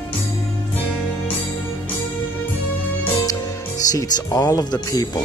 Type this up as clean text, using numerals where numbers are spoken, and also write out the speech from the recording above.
Seats all of the people.